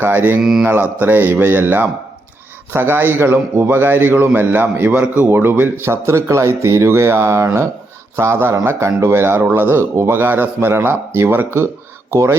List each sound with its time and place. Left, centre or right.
0.0 s a man's voice: right
4.9 s a man's voice: centre
5.3 s speech: right
12.1 s speech: right